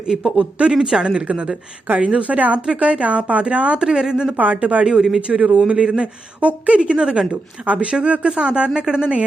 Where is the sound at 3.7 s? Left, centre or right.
Right.